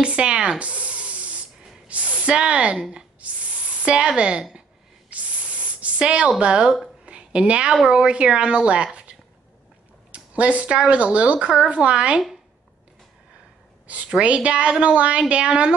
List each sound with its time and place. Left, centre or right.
0.0 s spray: right
4.1 s a woman's voice: centre
5.1 s a sound: right
6.4 s a woman's voice: centre
7.1 s a sound: right
7.9 s speech: centre
10.1 s speech: right
13.8 s speech: right